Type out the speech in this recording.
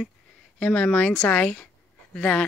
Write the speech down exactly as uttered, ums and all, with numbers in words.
In my mind's eye that